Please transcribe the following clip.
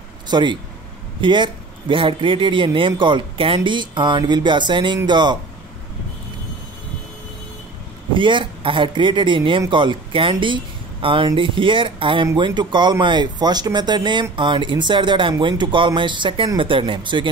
Sorry, here we had created a name called candy and we'll be assigning the, here I had created a name called candy, and here I am going to call my first method name, and inside that I am going to call my second method name. So you can